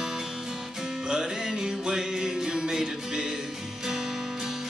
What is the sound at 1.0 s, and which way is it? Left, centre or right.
Music, right.